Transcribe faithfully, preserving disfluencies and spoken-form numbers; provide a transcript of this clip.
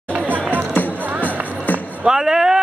Valeu!